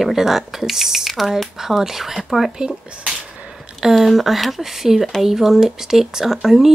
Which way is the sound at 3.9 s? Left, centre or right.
Centre.